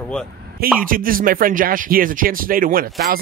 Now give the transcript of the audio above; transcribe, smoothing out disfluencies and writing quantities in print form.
Or what? Hey YouTube, this is my friend Josh. He has a chance today to win $1,000.